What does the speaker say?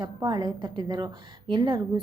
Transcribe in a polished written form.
ಚಪ್ಪಾಳೆ ತಟ್ಟಿದರು. ಎಲ್ಲರಿಗೂ.